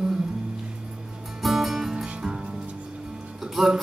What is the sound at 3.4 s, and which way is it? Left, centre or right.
Music, centre.